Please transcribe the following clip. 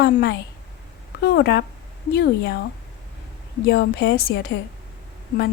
ความใหม่ ผู้รับ ยู่เหยา ยอมแพ้เสียเถอะ มัน